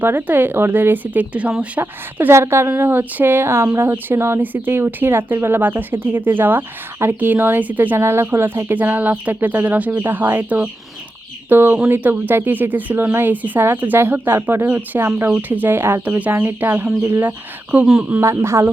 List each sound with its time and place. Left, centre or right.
0.0 s speech: right
1.8 s speech: right
7.9 s speech: right
14.7 s speech: right
15.0 s speech: right
15.3 s speech: right
16.3 s speech: right
18.2 s speech: right